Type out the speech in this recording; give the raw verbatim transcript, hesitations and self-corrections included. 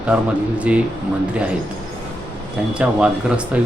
सरकारमधील जे मंत्री आहेत त्यांच्या वादग्रस्त.